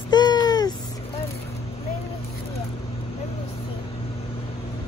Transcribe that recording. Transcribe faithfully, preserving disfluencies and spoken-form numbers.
This? Let me see. Let me see.